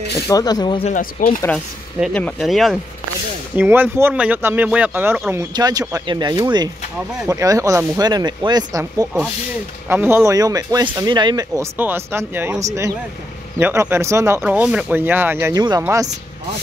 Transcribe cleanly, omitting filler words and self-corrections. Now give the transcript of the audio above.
Entonces se va a hacer las compras de este material. Igual forma yo también voy a pagar a otro muchacho para que me ayude. Porque a veces con las mujeres me cuesta un poco. A mí solo yo me cuesta. Mira, ahí me costó bastante ahí usted. Y a otra persona, otro hombre, pues ya ayuda más.